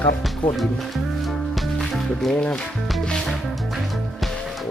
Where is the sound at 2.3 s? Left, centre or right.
Left.